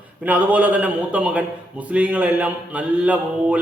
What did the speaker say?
പിന്നെ അതുപോലെ തന്നെ മൂത്ത മകൻ മുസ്ലിങ്ങളെല്ലാം നല്ലപോലെ